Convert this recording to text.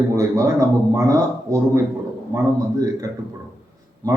மூலயமா நம்ம மன ஒருமைப்படும், மனம் வந்து கட்டுப்படும்.